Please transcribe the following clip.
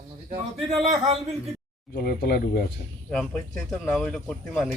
নদী নালা খাল বিল জলের তলায় ডুবে আছে। গ্রাম পঞ্চায়েতের নাম হইল কর্তৃ মানিক।